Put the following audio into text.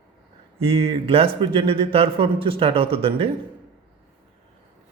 ఈ glass bridge అనేది third floor నుంచి స్టార్ట్ అవుతుందండి.